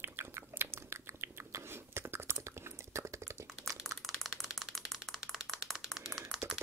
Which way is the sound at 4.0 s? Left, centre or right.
Centre.